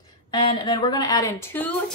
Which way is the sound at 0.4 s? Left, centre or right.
Centre.